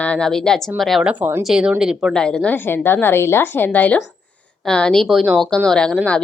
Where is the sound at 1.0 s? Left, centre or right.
Right.